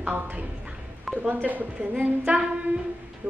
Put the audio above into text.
아우터입니다. 두 번째 코트는 짠!